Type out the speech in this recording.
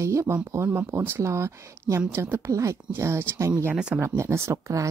បងប្អូនស្លញ៉ាំចឹងទៅប្លែកឆ្ងាញ់ម្យ៉ាងណាសម្រាប់អ្នកនៅស្រុកក្រៅ។